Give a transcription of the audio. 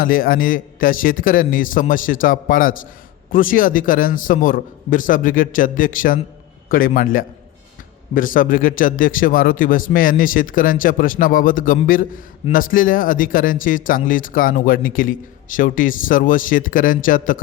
आले आणि त्या शेतकऱ्यांनी समस्येचा पाढाच कृषी अधिकाऱ्यांसमोर बिरसा ब्रिगेडच्या अध्यक्षांकडे मांडल्या. बिरसा ब्रिगेडचे अध्यक्ष मारुती भस्मे यांनी शेतकऱ्यांच्या प्रश्नाबाबत गंभीर नसलेल्या अधिकाऱ्यांची चांगलीच कान उघडणी केली. शेवटी सर्व शेतकऱ्यांच्या तक्रारी.